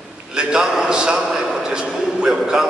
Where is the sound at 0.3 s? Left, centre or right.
Centre.